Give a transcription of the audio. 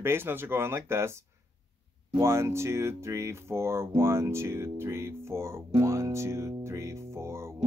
Bass notes are going like this. 1, 2, 3, 4, 1, 2, 3, 4, 1, 2, 3, 4,